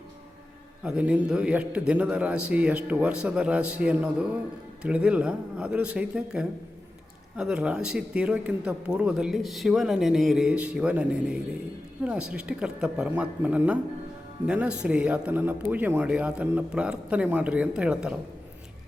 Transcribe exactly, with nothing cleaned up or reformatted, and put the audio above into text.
ಅದು ನಿಂದು ಎಷ್ಟು ದಿನದ ರಾಶಿ, ಎಷ್ಟು ವರ್ಷದ ರಾಶಿ ಅನ್ನೋದು ತಿಳಿದಿಲ್ಲ. ಆದರೂ ಸಹಿತಕ್ಕೆ ಅದು ರಾಶಿ ತೀರೋಕ್ಕಿಂತ ಪೂರ್ವದಲ್ಲಿ ಶಿವನ ನೆನೆಯಿರಿ, ಶಿವನ ನೆನೆಯಿರಿ ಅಂದರೆ ಆ ಸೃಷ್ಟಿಕರ್ತ ಪರಮಾತ್ಮನನ್ನು ನೆನೆಸ್ರಿ, ಆತನನ್ನು ಪೂಜೆ ಮಾಡಿ, ಆತನನ್ನು ಪ್ರಾರ್ಥನೆ ಮಾಡಿರಿ ಅಂತ ಹೇಳ್ತಾರೆ ಅವರು.